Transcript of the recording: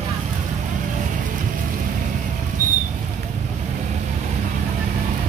(no speech)